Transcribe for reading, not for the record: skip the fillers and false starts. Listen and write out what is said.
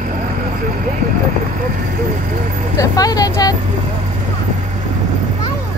Is it a fire engine?